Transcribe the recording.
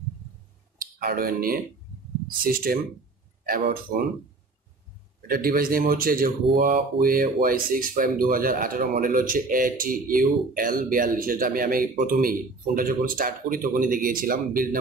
Hardware নিয়ে। System, about phone. এটা device name হচ্ছে যে হুয়াওয়ে Y6 prime 2018, model হচ্ছে ATUL42। এটা আমি প্রথমেই ফোনটা যখন স্টার্ট করি তখনই দেখিয়েছিলাম। বিল্ড।